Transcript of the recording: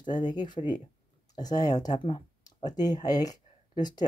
Stadigvæk, ikke? Fordi og så har jeg jo tabt mig, og det har jeg ikke lyst til.